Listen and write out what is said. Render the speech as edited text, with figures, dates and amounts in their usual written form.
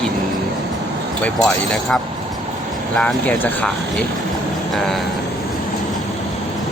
กิน บ่อยๆนะครับ ร้านแกจะขาย